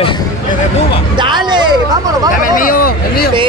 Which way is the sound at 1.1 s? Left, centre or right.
Centre.